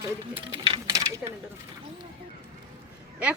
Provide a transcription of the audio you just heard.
এদিকে এখানে ধরো।